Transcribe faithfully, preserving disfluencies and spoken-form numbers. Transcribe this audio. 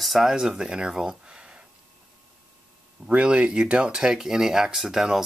Size of the interval, really you don't take any accidentals.